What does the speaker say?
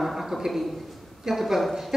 Ako keby, ja to poviem, ja